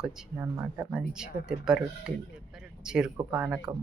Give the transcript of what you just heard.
వచ్చిందనమాట. మంచిగా దిబ్బ రొట్టి, చెరుకు పానకం.